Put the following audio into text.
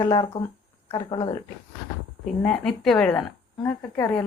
എല്ലാവർക്കും കറിക്കുള്ളത് കിട്ടി. പിന്നെ നിത്യവഴുതന നിങ്ങൾക്കൊക്കെ അറിയാലോ.